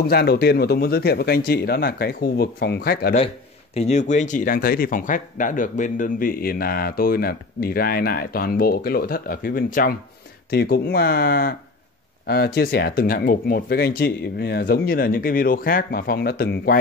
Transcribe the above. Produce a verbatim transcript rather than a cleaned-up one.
Không gian đầu tiên mà tôi muốn giới thiệu với các anh chị đó là cái khu vực phòng khách ở đây. Thì như quý anh chị đang thấy thì phòng khách đã được bên đơn vị là tôi là design lại toàn bộ cái nội thất ở phía bên trong. Thì cũng à, à, chia sẻ từng hạng mục một với các anh chị, giống như là những cái video khác mà Phong đã từng quay.